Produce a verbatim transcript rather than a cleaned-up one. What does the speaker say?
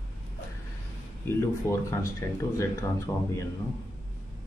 ಇಲ್ಲೂ four constant, Z transform N.